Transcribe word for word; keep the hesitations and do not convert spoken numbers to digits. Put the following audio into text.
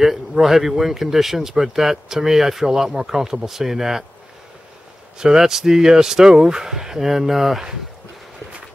Real heavy wind conditions, but that, to me, I feel a lot more comfortable seeing that. So that's the uh, stove, and uh,